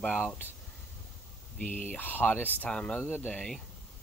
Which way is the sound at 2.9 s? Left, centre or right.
Left.